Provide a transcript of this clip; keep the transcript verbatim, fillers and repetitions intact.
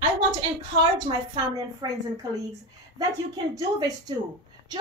I want to encourage my family and friends and colleagues that you can do this too.